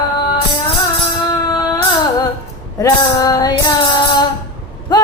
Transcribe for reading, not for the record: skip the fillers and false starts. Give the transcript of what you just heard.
Raya.